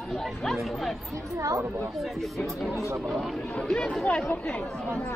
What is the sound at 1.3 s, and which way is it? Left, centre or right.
Speech, right.